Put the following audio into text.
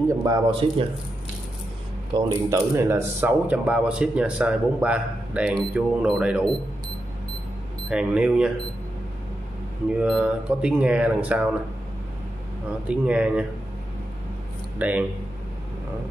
930 bao ship nha. Con điện tử này là 630 bao ship nha, size 43, đèn chuông đồ đầy đủ, hàng new nha. Như có tiếng Nga đằng sau nè. Đó, tiếng Nga nha, đèn. Đó.